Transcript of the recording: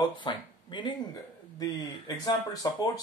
Work fine, meaning the example supports.